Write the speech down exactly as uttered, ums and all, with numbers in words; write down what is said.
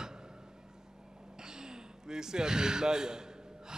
They say I'm a liar.